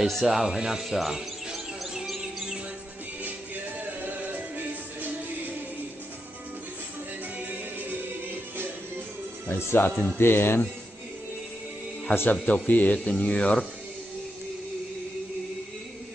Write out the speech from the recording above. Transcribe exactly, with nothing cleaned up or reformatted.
هاي ساعة وهناك ساعة. هاي الساعة تنتين حسب توقيت نيويورك.